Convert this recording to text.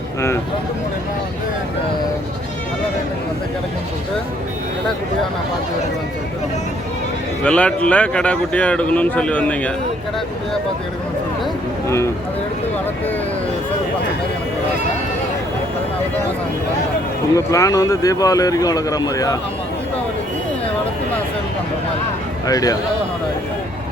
Friend மூலியமாக வந்து இங்கே நல்ல ரேட்டுக்கு வந்து கிடைக்கும்னு சொல்லிட்டு கிடா குட்டியாக நான் பார்த்து எடுக்கலாம்னு சொல்லிட்டு வந்தேன். வெள்ளாட்டில் கடா குட்டியாக எடுக்கணும்னு சொல்லி வந்தீங்க. கிடா குட்டியாக பார்த்து எடுக்கணும்னு சொல்லிட்டு அதை எடுத்து வளர்த்து சேல் பண்ணுற மாதிரி எனக்கு ஒரு ஆசை. அதனால தான் நான் இங்கே வந்தேன். உங்கள் பிளான் வந்து தீபாவளி வரைக்கும் வளர்க்குற மாதிரியா? ஆமாம், தீபாவளிக்கு வளர்த்து நான் சேல் பண்ணுற மாதிரி ஐடியா. அதுதான் என்னோட ஐடியா.